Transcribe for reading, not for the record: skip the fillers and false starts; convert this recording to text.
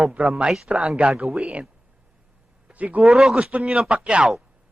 Obra maestra ang gagawin. Siguro gusto niyo ng pakyaw.